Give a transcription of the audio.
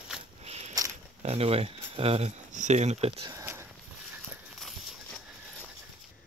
Anyway, see you in a bit.